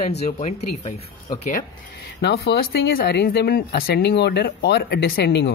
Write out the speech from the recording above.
and 0.35. Okay. Now first thing is arrange them in ascending order or descending order.